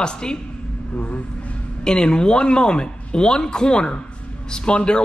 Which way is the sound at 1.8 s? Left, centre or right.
Left.